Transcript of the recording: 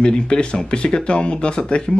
Primeira impressão. Pensei que ia ter uma mudança até que